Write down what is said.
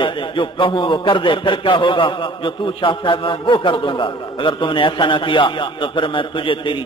जो कहूं वो कर दे, फिर क्या होगा? जो तू चाहता है मैं वो कर दूंगा। अगर तुमने ऐसा ना किया तो फिर मैं तुझे तेरी।